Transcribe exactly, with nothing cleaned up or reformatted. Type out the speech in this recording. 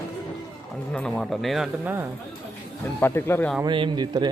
అంటున్నాను అనమాట. నేను అంటున్నా, నేను పర్టికులర్గా ఆమె ఏం తీస్తలే.